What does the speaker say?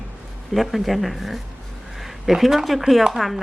เล็บมันจะหนา เดี๋ยวพี่เอื้อมจะเคลียร์ความ